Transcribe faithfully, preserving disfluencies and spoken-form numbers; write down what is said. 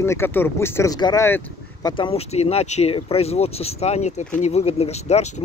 Которые быстро сгорают, потому что иначе производство станет, это невыгодно государству.